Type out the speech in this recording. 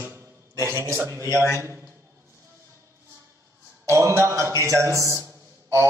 देखेंगे सभी भैया बहन। On the occasions.